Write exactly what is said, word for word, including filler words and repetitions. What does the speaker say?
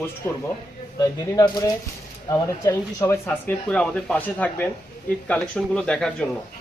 Post করব। তাই দেরি না করে আমাদের চ্যানেলটি সবাই সাবস্ক্রাইব করে আমাদের পাশে থাকবেন ঈদ কালেকশনগুলো দেখার জন্য।